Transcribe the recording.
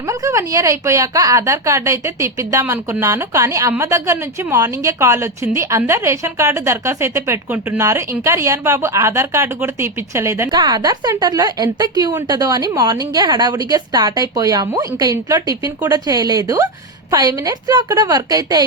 Normal గా 1 year అయిపోయాక Aadhaar card అయితే తీపిద్దాం అనుకున్నాను. కానీ అమ్మ దగ్గర నుంచి మార్నింగే కాల్ వచ్చింది, అందరు రేషన్ కార్డు దరఖాస్తు అయితే పెట్టుకుంటున్నారు, ఇంకా రియాన్ బాబు ఆధార్ కార్డు కూడా తీపిచ్చలేదని. ఇంకా ఆధార్ సెంటర్ లో ఎంత క్యూ ఉంటుందో అని మార్నింగే హడావుడిగా స్టార్ట్ అయిపోయాము. ఇంకా ఇంట్లో టిఫిన్ కూడా చేయలేదు. 5 మినిట్స్ లో అక్కడ వర్క్ అయితే